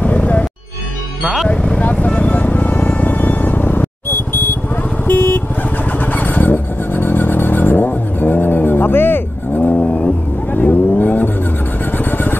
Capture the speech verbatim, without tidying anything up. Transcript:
अबे।